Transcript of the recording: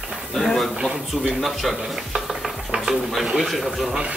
Ne? Weil wir machen zu wegen Nachtschalter, ne? Ich mach so mein Brötchen, ich hab so eine Hand.